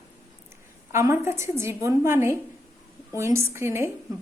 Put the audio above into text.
আমার কাছে জীবন মানে উইন্ডস্ক্রিনে।